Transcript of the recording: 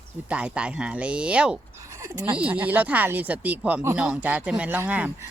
อุ้ยตายตายหาแล้ว นี่เราทาลิปสติกพร้อมพี่น้องจ้าจะแม่นเรางาม